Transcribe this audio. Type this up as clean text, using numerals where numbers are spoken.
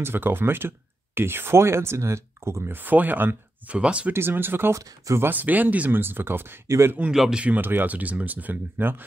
Verkaufen möchte, gehe ich vorher ins Internet, gucke mir vorher an, für was wird diese Münze verkauft, für was werden diese Münzen verkauft. Ihr werdet unglaublich viel Material zu diesen Münzen finden. Ja?